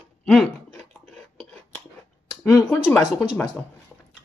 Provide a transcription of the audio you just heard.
콘칩 맛있어, 콘칩 맛있어.